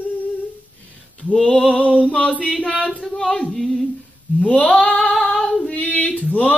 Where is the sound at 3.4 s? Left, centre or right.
Centre.